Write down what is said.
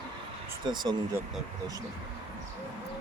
Üstten salıncakta arkadaşlar.